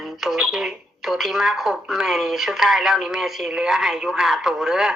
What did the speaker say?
ตัวที่มาครบแม่นี่ สุดท้ายแล้วนี่แม่สิเหลือให้อยู่ห้าตัวเด้อ